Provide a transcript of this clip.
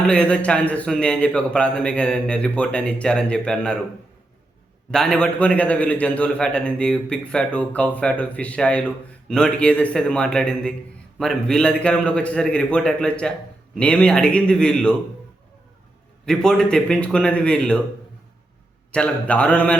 ఏదో ఛాన్సెస్ ఉంది అని చెప్పి ఒక ప్రాథమిక రిపోర్ట్ అని ఇచ్చారని చెప్పి అన్నారు. దాన్ని పట్టుకొని కదా వీళ్ళు జంతువుల ఫ్యాట్ అనేది, pig fat, cow fat, fish oil, నోటికి ఏది వస్తే అది మాట్లాడింది. మరి వీళ్ళ అధికారంలోకి వచ్చేసరికి రిపోర్ట్ ఎట్లా వచ్చా? నేమి అడిగింది వీళ్ళు, రిపోర్టు తెప్పించుకున్నది వీళ్ళు. చాలా దారుణమైన.